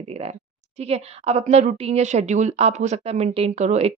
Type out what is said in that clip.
दे रहा है, ठीक है। आप अपना रूटीन या शेड्यूल आप हो सकता है मेंटेन करो एक।